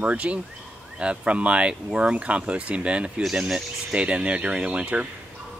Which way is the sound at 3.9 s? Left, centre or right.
Right.